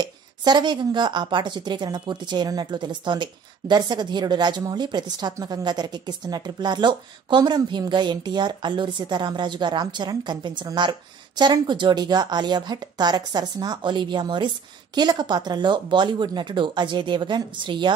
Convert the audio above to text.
శరవేగంగా ఆ పాట చిత్రీకరణ పూర్తి చేయనున్నట్లు తెలుస్తోంది. దర్శక ధీరుడు రాజమౌళి ప్రతిష్టాత్మకంగా తెరకెక్కిస్తున్న ట్రిపుల్ ఆర్లో కొమరం భీమ్గా ఎన్టీఆర్, అల్లూరి సీతారామరాజుగా రామ్ చరణ్ కనిపించనున్నారు. చరణ్ కు జోడీగా ఆలియా భట్, తారక్ సరసన ఒలివియా మోరిస్, కీలక పాత్రల్లో బాలీవుడ్ నటుడు అజయ్ దేవగన్, శ్రీయ.